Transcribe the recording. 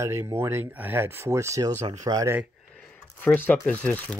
Saturday morning. I had 4 sales on Friday. First up is this